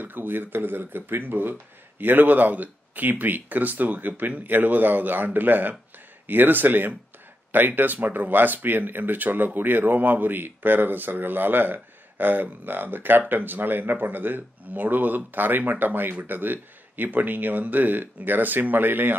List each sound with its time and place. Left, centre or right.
0.0 s speech: right